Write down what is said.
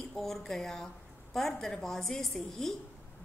ओर गया, पर दरवाजे से ही।